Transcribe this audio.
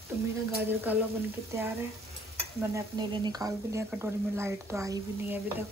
तो मेरा गाजर का हलवा बन के तैयार है। मैंने अपने लिए निकाल भी लिया कटोरी में, लाइट तो आई भी नहीं है अभी तक।